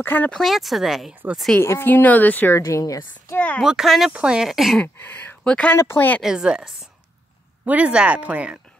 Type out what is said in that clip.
What kind of plants are they? Let's see. If you know this, you're a genius. What kind of plant? What kind of plant is this? What is that plant?